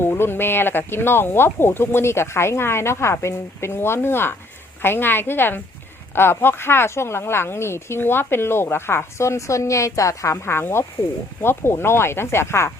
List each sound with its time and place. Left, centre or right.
0.0 s speech: left